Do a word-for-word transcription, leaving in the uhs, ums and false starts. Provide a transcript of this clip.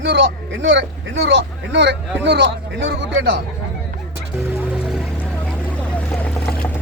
എണ്ണൂറ് രൂപ, എണ്ണൂറ്, എണ്ണൂറ് രൂപ, എണ്ണൂറ്, എണ്ണൂറ് രൂപ, എണ്ണൂറ് കൂട്ടിയുണ്ടോ?